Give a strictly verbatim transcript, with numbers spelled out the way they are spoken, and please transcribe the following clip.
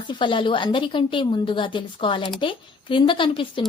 ఫలాలు అందరికంటే ముందుగా తెలుసుకోవాలంటే క్రింద కనిపిస్తున్న.